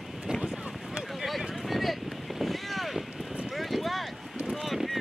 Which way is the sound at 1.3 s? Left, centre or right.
Centre.